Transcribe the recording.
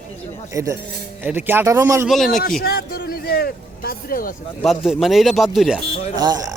এটা এটা কি 18 মাস বলে নাকি? বাদ, মানে এটা বাদ দুইটা।